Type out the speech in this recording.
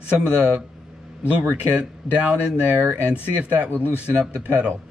some of the lubricant down in there and see if that would loosen up the pedal.